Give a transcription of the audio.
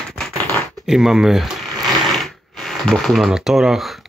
I mamy Bohuna na torach.